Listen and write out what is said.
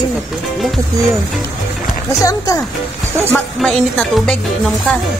Bakit yun? Nasaan ka? Mainit na tubig, iinom ka.